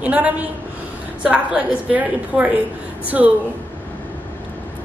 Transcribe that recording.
You know what I mean? So I feel like it's very important to